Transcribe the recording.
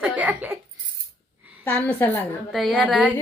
ತಾನು ಸಲ. ತಯಾರಾಗಿ.